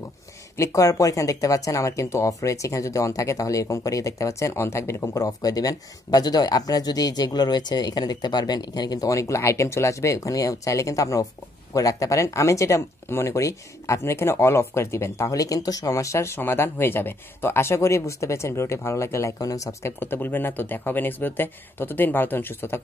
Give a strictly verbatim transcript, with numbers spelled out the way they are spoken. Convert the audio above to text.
Click করার পর এখানে দেখতে পাচ্ছেন আমার কিন্তু অফ রয়েছে। এখানে যদি অন থাকে তাহলে এরকম করে দেখতে পাচ্ছেন অন থাকবে, এরকম করে অফ করে দিবেন। বা যদি আপনারা যদি যেগুলো রয়েছে এখানে দেখতে পারবেন, এখানে কিন্তু অনেকগুলো আইটেম চলে আসবে, ওখানে চাইলে কিন্তু আপনারা অফ করে রাখতে পারেন। আমি যেটা মনে করি আপনার এখানে অল অফ করে দিবেন, তাহলে কিন্তু সমস্যার সমাধান হয়ে যাবে। তো আশা করি বুঝতে পেরেছেন। ভিডিওটি ভালো লাগলে লাইক করুন, সাবস্ক্রাইব করতে ভুলবেন না। তো দেখা হবে নেক্সট ভিডিওতে, ততদিন ভালো থাকুন, সুস্থ থাকুন।